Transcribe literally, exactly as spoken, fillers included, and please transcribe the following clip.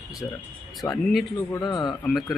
చూసారా? సో అన్నిట్లో కూడా అంబేద్కర్.